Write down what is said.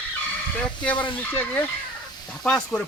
তো একেবারে নিচে গিয়ে ধাপাস করে।